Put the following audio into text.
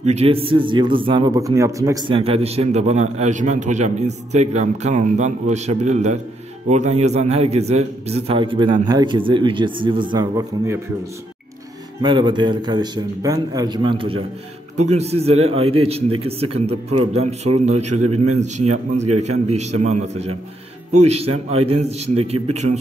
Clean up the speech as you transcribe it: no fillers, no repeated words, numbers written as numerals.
Ücretsiz yıldızname bakımı yaptırmak isteyen kardeşlerim de bana Ercüment Hocam Instagram kanalından ulaşabilirler. Oradan yazan herkese, bizi takip eden herkese ücretsiz yıldızname bakımını yapıyoruz. Merhaba değerli kardeşlerim, ben Ercüment Hoca. Bugün sizlere aile içindeki sıkıntı, problem, sorunları çözebilmeniz için yapmanız gereken bir işlemi anlatacağım. Bu işlem aileniz içindeki bütün